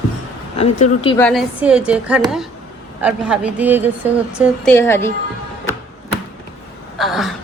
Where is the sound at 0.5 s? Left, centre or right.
Left.